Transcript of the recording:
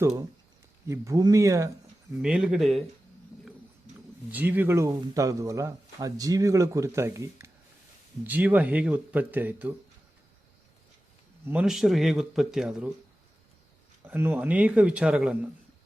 ಈ ಭೂಮಿಯ ಮೇಲ್ಗಡೆ ಜೀವಿಗಳು ಉಂಟಾದವಲ್ಲ, ಆ ಜೀವಿಗಳ ಕುರಿತಾಗಿ ಜೀವ ಹೇಗೆ ಉತ್ಪತ್ತಿ ಆಯಿತು, ಮನುಷ್ಯರು ಹೇಗೆ ಉತ್ಪತ್ತಿ ಆದರು ಅನ್ನುವ ಅನೇಕ ವಿಚಾರಗಳನ್ನು.